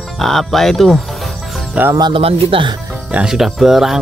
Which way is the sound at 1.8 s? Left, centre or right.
Right.